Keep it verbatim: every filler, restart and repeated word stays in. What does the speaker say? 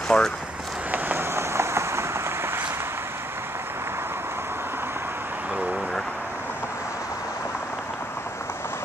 Park. Middle of winter.